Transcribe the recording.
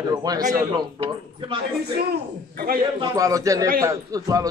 Wọ́n yẹn sọ Ọlọ́run gbọ́. Ó tún wá lọ jẹ́ left hand, ó tún wá lọ.